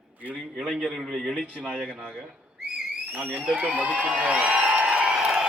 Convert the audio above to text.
இளைஞர்களுடைய எழுச்சி நாயகனாக நான் என்றென்றும் மதிக்கின்ற.